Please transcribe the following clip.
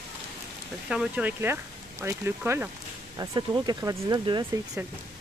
Fermeture éclair avec le col à 7,99 € de S à XL.